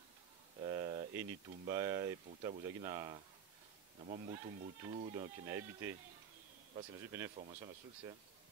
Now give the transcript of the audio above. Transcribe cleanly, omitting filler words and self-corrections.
Eni Tumba, et pourtant bozalaki na mwa mbutu mbutu, donc nayebi te parce que nazwi pene information na source.